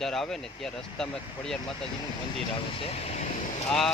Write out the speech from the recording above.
આવે ને ત્યાં રસ્તામાં ખોડિયાર માતાજીનું મંદિર આવે છે. આ.